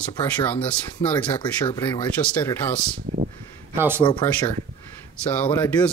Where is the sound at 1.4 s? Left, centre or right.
Centre.